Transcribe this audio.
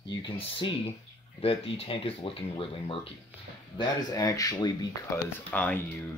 You can see that the tank is looking really murky. That is actually because I use